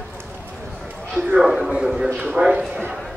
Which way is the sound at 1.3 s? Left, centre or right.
Centre.